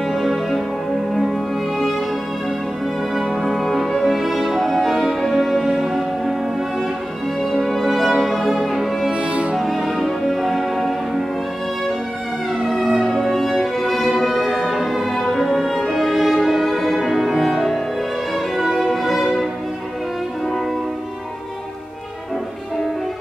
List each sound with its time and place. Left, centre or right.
0.0 s music: centre
3.2 s music: centre
7.5 s music: centre
9.1 s music: right
9.6 s music: centre
12.7 s music: centre
18.3 s violin: centre